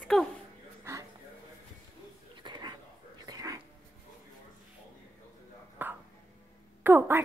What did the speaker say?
Go. You can run. You can run. Go. Go.